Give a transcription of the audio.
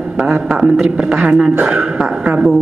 Pak Menteri Pertahanan Pak Prabowo.